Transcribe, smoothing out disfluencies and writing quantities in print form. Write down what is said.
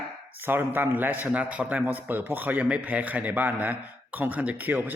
เซาท์แฮมป์ตันและชนะท็อตแนมฮอตสเปอร์เพราะเขายังไม่แพ้ใครในบ้านนะค่อนข้างจะเคี่ยวเพราะ